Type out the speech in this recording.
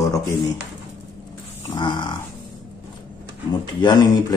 Borok ini. Nah, kemudian ini.